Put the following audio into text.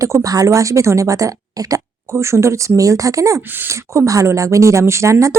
খুব ভালো আসবে। ধনেপাতার একটা খুব সুন্দর স্মেল থাকে না, খুব ভালো লাগবে। নিরামিষ রান্না তো।